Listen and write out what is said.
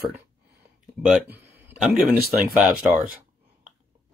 But I'm giving this thing 5 stars.